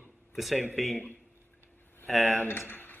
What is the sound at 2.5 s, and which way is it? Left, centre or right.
Speech, left.